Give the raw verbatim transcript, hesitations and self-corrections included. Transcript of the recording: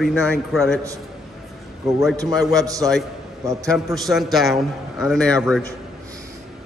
Nine credits. Go right to my website, about ten percent down on an average.